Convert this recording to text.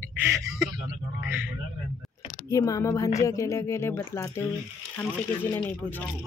ये मामा भांजी अकेले अकेले बतलाते हुए, हमसे किसी ने नहीं पूछा।